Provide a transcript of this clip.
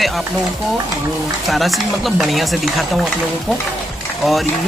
आप लोगों को वो सारा चीज़ मतलब बढ़िया से दिखाता हूँ आप लोगों को। और।